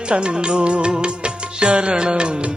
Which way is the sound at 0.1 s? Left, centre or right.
Right.